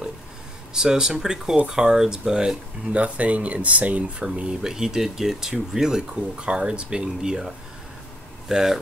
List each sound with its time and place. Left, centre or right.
0.7 s speech: centre
2.9 s speech: right; by 8.7 s centre